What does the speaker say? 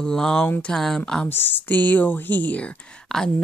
Long time. I'm still here. I